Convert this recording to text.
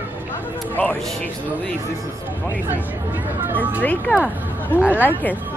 Oh, jeez Louise, this is spicy. It's rica. I like it.